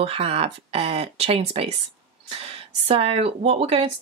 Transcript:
Have a chain space. So what we're going to